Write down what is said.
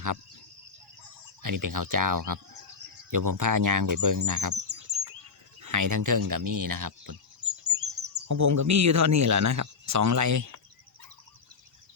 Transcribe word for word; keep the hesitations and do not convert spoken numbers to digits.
ครับ อันนี้เป็นข้าวเจ้าครับ เดี๋ยวผมพายางไปเบิ้งนะครับ ไห้ทั้งเทิงกับมี่นะครับ ของผมกับมี่อยู่เท่านี้แหละนะครับสองไร่